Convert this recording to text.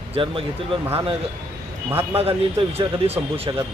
जन्म घेतील, पण महात्मा गांधींचा विचार कधी संपू शकत नाही.